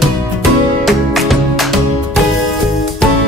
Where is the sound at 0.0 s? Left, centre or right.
Centre.